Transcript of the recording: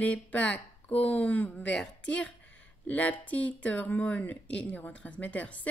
Pas convertir la petite hormone et neurotransmetteur.